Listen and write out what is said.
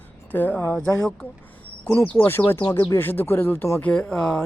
তো যাই হোক, কোনো প্রবাসী ভাই তোমাকে বিয়ে শাদী করে যদি তোমাকে।